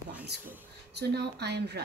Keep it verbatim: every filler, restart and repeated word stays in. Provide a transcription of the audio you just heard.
Ones group. So now I am